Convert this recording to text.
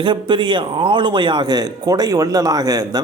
மிகப்பெரிய ஆளுமையாக, கொடை வள்ளலாக,